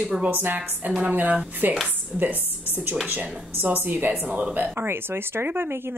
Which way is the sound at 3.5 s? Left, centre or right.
Right.